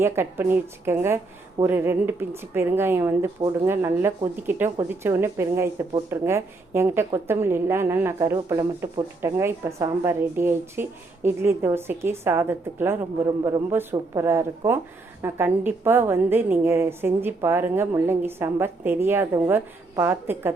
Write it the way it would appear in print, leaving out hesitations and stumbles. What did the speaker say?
Cut பண்ணி வச்சுக்கோங்க. ஒரு 2 பிஞ்சு பெருங்காயம் வந்து போடுங்க. நல்லா கொதிக்கிட்டோம். கொதித்த உடனே பெருங்காயத்தை போட்டுருங்க. என்கிட்ட கொத்தமல்லி இல்லை, அதனால் நான் கருவேப்பிலை மட்டும் போட்டுட்டேங்க. இப்போ சாம்பார் ரெடி ஆயிடுச்சு. இட்லி தோசைக்கு சாதத்துக்கெலாம் ரொம்ப ரொம்ப ரொம்ப சூப்பராக இருக்கும். கண்டிப்பாக வந்து நீங்கள் செஞ்சு பாருங்கள். முள்ளங்கி சாம்பார் தெரியாதவங்க பார்த்து.